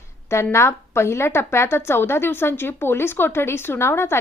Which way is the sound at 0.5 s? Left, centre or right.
Left.